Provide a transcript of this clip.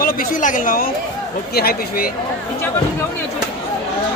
मला पिशवी लागेल ना हो? मोठी हाय पिशवी. तिच्याकडून घेऊन ये छोटी.